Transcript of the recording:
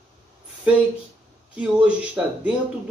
Fake, que hoje está dentro do